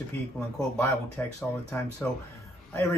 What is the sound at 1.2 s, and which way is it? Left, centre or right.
Speech, centre.